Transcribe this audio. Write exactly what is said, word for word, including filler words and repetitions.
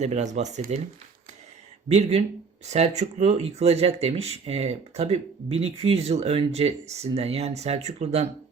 De biraz bahsedelim. Bir gün Selçuklu yıkılacak demiş. E, tabi bin iki yüz yıl öncesinden, yani Selçuklu'dan.